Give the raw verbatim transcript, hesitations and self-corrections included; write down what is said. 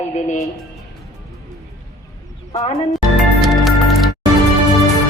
ಇದ್ದೇನೆ. ಆನಂದ.